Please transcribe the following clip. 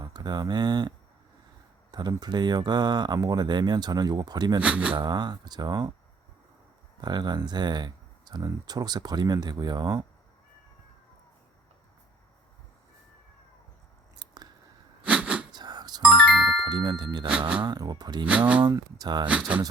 그 다음에 다른 플레이어가 아무거나 내면 저는 요거 버리면 됩니다. 그죠? 빨간색, 저는 초록색 버리면 되고요. 자, 저는 이거 버리면 됩니다. 이거 버리면, 자, 저는.